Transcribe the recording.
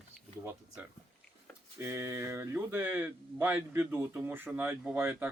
Будувати церкву. І люди мають біду, тому що навіть буває так.